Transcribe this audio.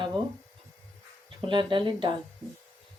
বানাবো ছোলার ডালের ডাল পুরি।